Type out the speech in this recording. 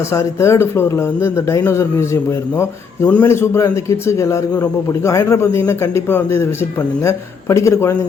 Third ஃப்ளோரில் வந்து இந்த டைனோசர் மியூசியம் போயிருந்தோம். இது உண்மையிலேயே சூப்பராக இருந்து கிட்ஸுக்கு எல்லாருக்கும் ரொம்ப பிடிக்கும். ஹைதராபாத் வந்தீங்கன்னா கண்டிப்பாக வந்து இதை விசிட் பண்ணுங்கள். படிக்கிற குழந்தைங்க.